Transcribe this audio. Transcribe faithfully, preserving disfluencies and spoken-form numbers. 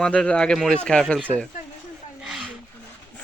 আমাদের আগে মরিচ খায় ফেলছে।